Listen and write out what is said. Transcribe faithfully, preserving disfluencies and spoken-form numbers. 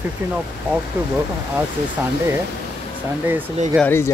Fifteen of October, आज से Sunday है, संडे इसलिए गाड़ी।